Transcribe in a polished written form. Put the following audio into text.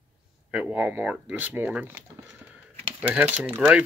At Walmart this morning. They had some gray